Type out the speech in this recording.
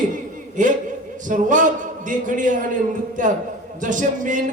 एक सर्वात देखणी आणि नृत्य जसे मेन.